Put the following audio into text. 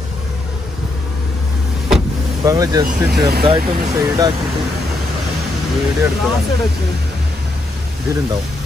അപ്പൊ ഞങ്ങൾ ജസ്റ്റ് ചെറുതായിട്ടൊന്ന് സൈഡാക്കിയിട്ട് വീഡിയോ എടുത്തതാണ്. ഇതിലുണ്ടാവും.